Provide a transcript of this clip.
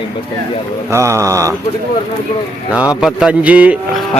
ആ 45.